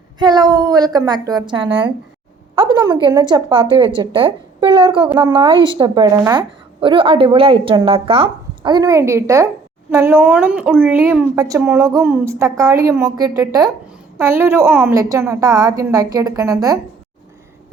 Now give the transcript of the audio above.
Hello, welcome back to our channel. അപ്പോൾ നമുക്കിന്ന് ചപ്പാത്തി വെച്ചിട്ട് പിള്ളേർക്കൊക്കെ നന്നായി ഇഷ്ടപ്പെടണ ഒരു അടിപൊളി ഐറ്റം ഉണ്ടാക്കാം. അതിന് വേണ്ടിയിട്ട് നല്ലോണം ഉള്ളിയും പച്ചമുളകും തക്കാളിയും ഒക്കെ ഇട്ടിട്ട് നല്ലൊരു ഓംലെറ്റാണ് കേട്ടോ ആദ്യം ഉണ്ടാക്കിയെടുക്കണത്.